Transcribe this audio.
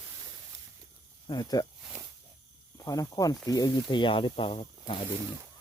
อาจจะ พระนครศรีอยุธยาหรือเปล่าครับหาดินเนี่ย